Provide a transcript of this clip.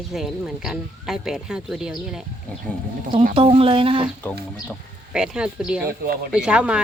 แสนเหมือนกันได้85ตัวเดียวนี่แหละ ตรงๆเลยนะคะ ตรงไม่ต้อง 85ตัวเดียวไปเช้ามา